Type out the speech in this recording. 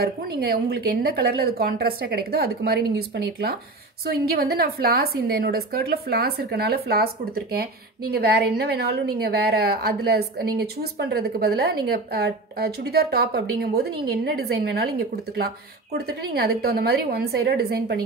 இருக்கும். நீங்கள் உங்களுக்கு எந்த கலரில் அது கான்ட்ராஸ்ட்டாக கிடைக்குதோ அதுக்கு மாதிரி நீங்கள் யூஸ் பண்ணிக்கலாம். ஸோ இங்கே வந்து நான் ஃப்ளாஸ், இந்த என்னோட ஸ்கர்ட்டில் ஃப்ளாஸ் இருக்கனால ஃப்ளாஸ் கொடுத்துருக்கேன். நீங்கள் வேறு என்ன வேணாலும் நீங்கள் வேறு அதில் நீங்கள் சூஸ் பண்ணுறதுக்கு பதிலாக நீங்கள் சுடிதார் டாப் அப்படிங்கும்போது நீங்கள் என்ன டிசைன் வேணாலும் இங்கே கொடுத்துக்கலாம். கொடுத்துட்டு நீங்கள் அதுக்கு தகுந்த மாதிரி ஒன் சைடாக டிசைன் பண்ணி.